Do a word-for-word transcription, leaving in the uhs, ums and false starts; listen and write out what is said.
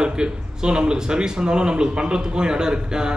இருக்குது. ஸோ நம்மளுக்கு சர்வீஸ் வந்தாலும் நம்மளுக்கு பண்ணுறதுக்கும் இடம் இருக்குது.